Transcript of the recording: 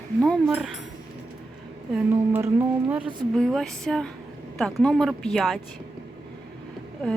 Номер, збилася. Так, номер 5.